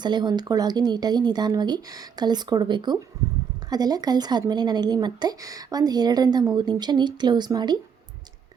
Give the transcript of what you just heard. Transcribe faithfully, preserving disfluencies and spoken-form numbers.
ಮಸಾಲೆ ಹೊಂದ್ಕೊಳ್ಳೋ ಹಾಗೆ ನೀಟಾಗಿ ನಿಧಾನವಾಗಿ ಕಲಿಸ್ಕೊಡ್ಬೇಕು. ಅದೆಲ್ಲ ಕಲಸಾದ್ಮೇಲೆ ನಾನಿಲ್ಲಿ ಮತ್ತೆ ಒಂದು ಎರಡರಿಂದ ಮೂರು ನಿಮಿಷ ನೀಟ್ ಕ್ಲೋಸ್ ಮಾಡಿ.